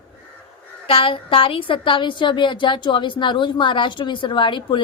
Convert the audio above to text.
તારીખ 27/6/2024ના રોજ મહારાષ્ટ્ર વિસરવાડી પોલીસ.